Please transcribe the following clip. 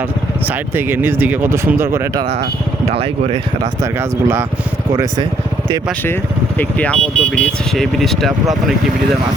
Side থেকে নিচ দিকে কত সুন্দর করে তারা ঢালাই করে রাস্তার কাজগুলা করেছে। তো এ পাশে একটি আবদ্ধ ব্রিজ, সেই ব্রিজটা পুরাতন একটি ব্রিজের মাঝ।